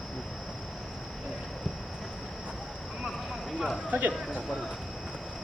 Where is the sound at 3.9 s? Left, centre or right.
Right.